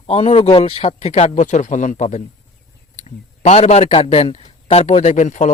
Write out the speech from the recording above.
অনর্গল 7 থেকে 8 বছর ফলন পাবেন। বারবার কাটবেন, তারপর দেখবেন ফলন।